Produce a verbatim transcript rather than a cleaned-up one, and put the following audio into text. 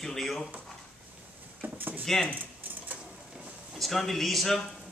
You, Leo. Again, it's gonna be Lisa.